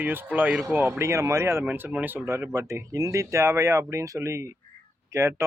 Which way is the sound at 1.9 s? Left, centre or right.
Right.